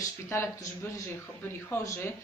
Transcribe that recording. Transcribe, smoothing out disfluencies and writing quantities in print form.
W szpitalach, którzy byli chorzy.